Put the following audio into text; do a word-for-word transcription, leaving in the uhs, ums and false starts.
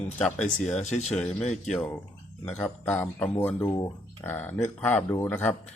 จับไอเสียเฉยๆไม่เกี่ยวนะครับ ตามประมวลดู นึกภาพดูนะครับ